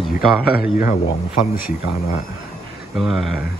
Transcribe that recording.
而家咧已經係黃昏時間啦，咁啊。